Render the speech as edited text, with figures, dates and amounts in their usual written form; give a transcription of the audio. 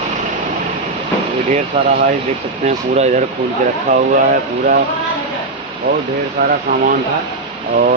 ये ढेर सारा है, देख सकते हैं पूरा इधर खोल के रखा हुआ है, पूरा बहुत ढेर सारा सामान था। और।